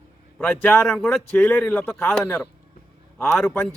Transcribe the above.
ప్రచారం కూడా చేయలేరు వీళ్ళతో కాదన్నారు. 6.